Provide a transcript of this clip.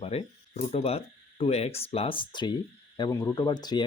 পারে root over 2x plus 3 এবং root over 3।